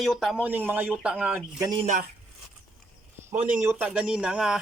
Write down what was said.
Yuta mo ning mga yuta nga ganina. Mo ning yuta ganina nga.